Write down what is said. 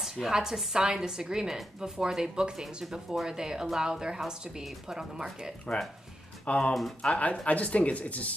Had to sign this agreement before they book things or before they allow their house to be put on the market. Right. I just think it's just.